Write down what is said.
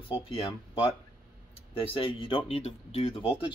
Full PM, but they say you don't need to do the voltage.